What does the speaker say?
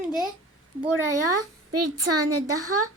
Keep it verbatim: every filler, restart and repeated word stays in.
Şimdi buraya bir tane daha.